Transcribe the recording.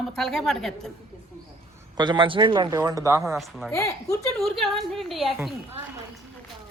తలకాయ పడకెత్తాను. కొంచెం మంచినీళ్ళు అంటే ఏమంటే దాహం వేస్తుంది. ఏ కూర్చొని ఊరికే ఏమంటున్నాడండి యాక్టింగ్.